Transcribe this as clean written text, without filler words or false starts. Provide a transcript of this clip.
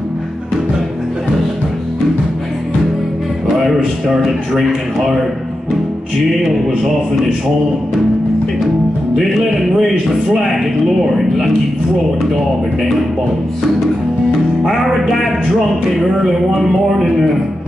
Ira started drinking hard. Jail was often his home. They'd let him raise the flag at Lord like he'd throw a dog a damn bone. Ira died drunk and early one morning.